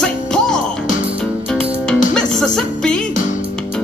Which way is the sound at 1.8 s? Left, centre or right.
Centre.